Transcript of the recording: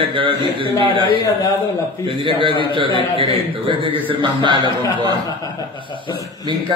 Que haber dicho Claro, ahí ha dado la pista. Tendría que haber dicho decreto. Voy a tener que ser más malo con vos. Me encanta.